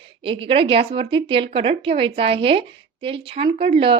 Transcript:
एकीकडे गॅसवरती तेल कडत ठेवायचं आहे. तेल छान कडलं.